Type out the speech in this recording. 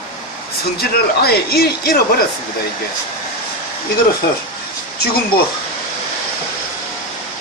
성질을 아예 잃어버렸습니다. 이게 이거를 지금 뭐.